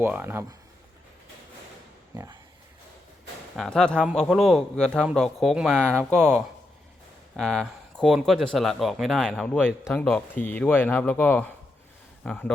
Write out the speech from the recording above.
ว่านะครับ เนี่ย ถ้าทำอพอลโลเกิดทำดอกโค้งมานะครับก็ โคนก็จะสลัดออกไม่ได้นะครับ ด้วยทั้งดอกถี่ด้วยนะครับ แล้วก็